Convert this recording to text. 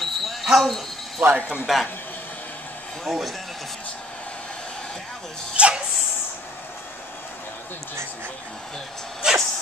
How? Flag coming back. Holy. Yes! Yeah, I think Jason Witten picked. Yes!